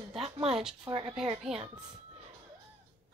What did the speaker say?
That much for a pair of pants.